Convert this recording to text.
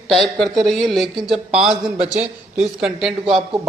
Type करते रहिए, लेकिन जब 5 दिन बचे तो इस कंटेंट को आपको।